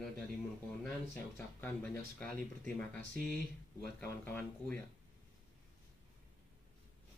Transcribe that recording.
Dalimun Conan, saya ucapkan banyak sekali berterima kasih buat kawan-kawanku ya.